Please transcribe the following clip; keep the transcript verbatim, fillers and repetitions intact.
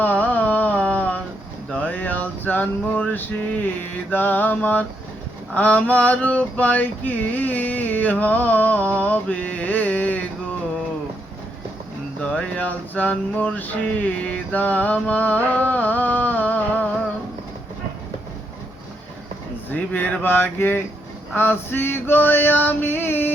দয়াল চান মুর্শিদ আমার, আমার উপায় কি হবে গো দয়াল চান মুর্শিদ আমার। জীবের বাগে আসি গো আমি।